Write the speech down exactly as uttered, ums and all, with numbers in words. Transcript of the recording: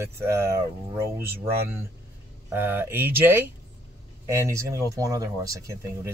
With uh, Rose Run uh, A J, and he's gonna go with one other horse. I can't think of what it is.